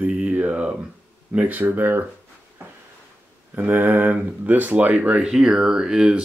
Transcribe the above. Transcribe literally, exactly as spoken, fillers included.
The um, mixer there. And then this light right here is